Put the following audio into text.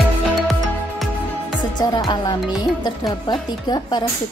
Secara alami, terdapat tiga parasit.